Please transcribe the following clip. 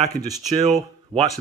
I can just chill, watch